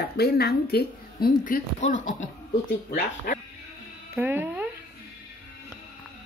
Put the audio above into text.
Pinang nggih. Nggih, ono 17.